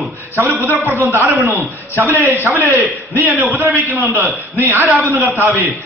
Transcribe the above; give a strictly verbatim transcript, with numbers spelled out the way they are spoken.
ശൗല് കുതിരപ്പുറത്തും താഴെ വീണു. ശൗലേ, ശൗലേ, നീ എന്നെ ഉപദ്രവിക്കുന്നുണ്ട്, നീ ആരാകുന്നു കർത്താവേ?